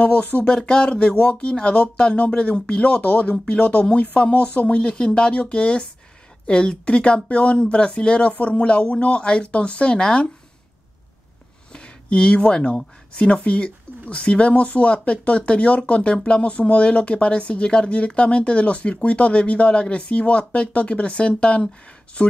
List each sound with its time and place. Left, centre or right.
0.0 s speech: left
0.5 s speech: left
2.9 s speech: left
11.7 s speech: centre